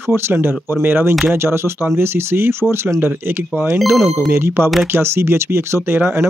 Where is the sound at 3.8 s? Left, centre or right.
Centre.